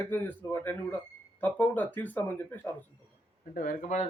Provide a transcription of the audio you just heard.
ప్రయత్నం చేస్తున్న వాటిని కూడా తప్పకుండా తీరుస్తామని చెప్పేసి ఆలోచిస్తున్నాం. అంటే వెనుకబడిన.